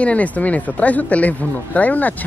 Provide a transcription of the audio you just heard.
Miren esto, miren esto. Trae su teléfono, trae una